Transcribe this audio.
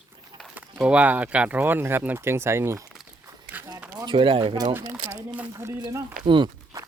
เพราะว่าอากาศร้อนนะครับน้ำแข็งใสนี่ ช่วยได้พี่น้อง แข็งใสนี่มันพอดีเลยเนาะ อืม